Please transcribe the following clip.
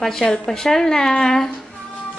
Pasyal-pasyal na.